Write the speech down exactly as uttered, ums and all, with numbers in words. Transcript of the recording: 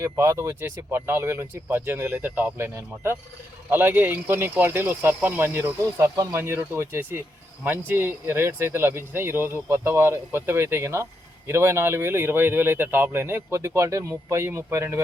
పాత వచ్చేసి పద్నాలుగు వేల నుంచి పద్దెనిమిది వేలు అయితే టాప్ లైన్ అనమాట. అలాగే ఇంకొన్ని క్వాలిటీలు సర్పన్ one zero two, సర్పన్ one zero two వచ్చేసి మంచి రేట్స్ అయితే లభించినాయి ఈరోజు. కొత్త వారు కొత్తవి అయితే గిన ఇరవై నాలుగు వేలు, ఇరవై ఐదు వేలు అయితే టాప్ లైన్. కొద్ది క్వాలిటీలు ముప్పై, ముప్పై రెండు వేలు.